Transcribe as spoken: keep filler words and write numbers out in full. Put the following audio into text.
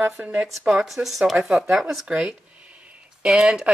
Muffin Mix boxes, so I thought that was great. And I